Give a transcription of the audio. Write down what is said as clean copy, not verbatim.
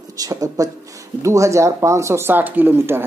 2560 kilometre है।